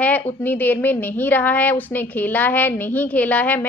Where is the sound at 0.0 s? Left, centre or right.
Centre.